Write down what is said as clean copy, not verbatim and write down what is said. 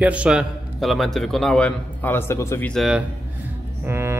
Pierwsze elementy wykonałem, ale z tego co widzę,